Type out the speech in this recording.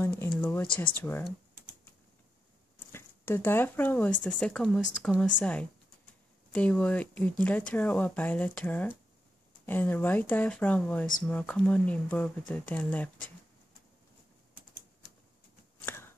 In lower chest wall. The diaphragm was the second most common site. They were unilateral or bilateral, and right diaphragm was more commonly involved than left.